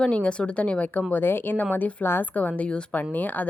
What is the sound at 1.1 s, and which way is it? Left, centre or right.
Speech, left.